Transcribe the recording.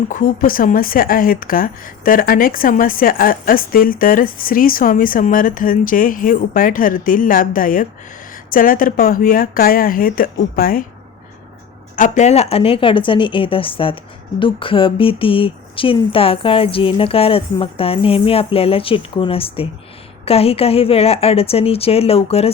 खूप समस्या आहेत का? तर अनेक समस्या असतील तर श्री स्वामी समर्थांचे हे उपाय ठरतील लाभदायक. चला तर पाहूया काय आहेत उपाय. आपल्याला अनेक अडचणी येत असतात. दुःख, भीती, चिंता, काळजी, नकारात्मकता नेहमी आपल्याला चिटकून असते. काही काही वेळा अडचणीचे लवकरच.